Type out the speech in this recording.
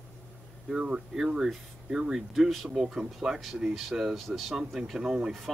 Irreducible complexity says that something can only